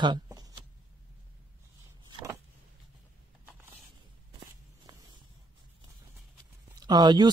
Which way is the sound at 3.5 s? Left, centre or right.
Centre.